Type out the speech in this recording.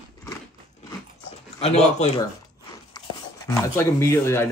I know that flavor. It's like immediately I